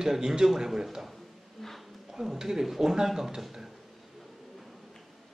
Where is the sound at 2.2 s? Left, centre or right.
Centre.